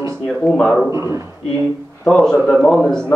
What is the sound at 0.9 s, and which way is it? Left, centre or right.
Speech, right.